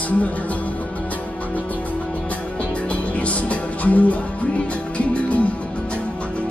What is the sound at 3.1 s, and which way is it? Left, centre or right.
Music, left.